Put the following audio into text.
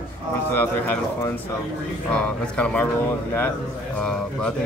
I'm still out there having fun, so that's kind of my role in that. But I think.